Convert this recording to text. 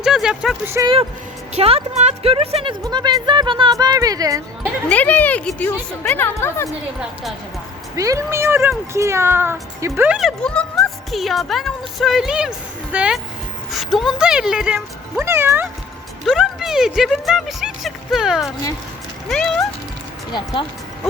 Yapacak bir şey yok. Kağıt mağat görürseniz buna benzer bana haber verin. Nereye gidiyorsun? Ben anlamadım. Nereye bıraktı acaba? Bilmiyorum ki ya. Ya böyle bulunmaz ki ya. Ben onu söyleyeyim size. Uf, dondu ellerim. Bu ne ya? Durun bir, cebimden bir şey çıktı. Bu ne? Ne o? Bir dakika.